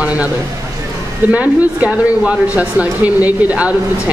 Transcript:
One another. The man who was gathering water chestnut came naked out of the tank.